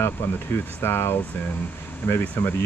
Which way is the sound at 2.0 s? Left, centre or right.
Left.